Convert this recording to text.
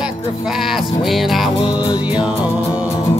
Sacrifice when I was young.